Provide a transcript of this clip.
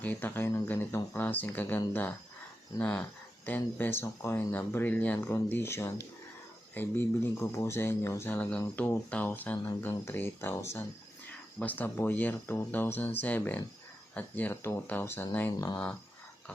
Kita kayo ng ganitong klaseng kaganda na 10 peso coin na brilliant condition ay bibilhin ko po sa inyo sa halagang 2,000 hanggang 3,000. Basta po year 2007 at year 2009, mga.